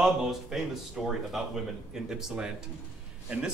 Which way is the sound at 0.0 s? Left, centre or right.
Centre.